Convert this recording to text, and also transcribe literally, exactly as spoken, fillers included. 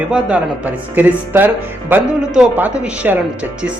వివాదాలను పరిష్కరిస్తారు. బంధువులతో పాత విషయాలను చర్చిస్తారు.